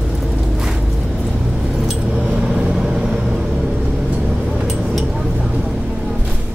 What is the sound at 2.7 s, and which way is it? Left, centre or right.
Vehicle, centre.